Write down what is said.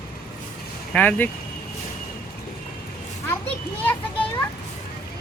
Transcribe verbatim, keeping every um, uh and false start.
હાર્દિક. હાર્દિક, મેં સગાવ્યો.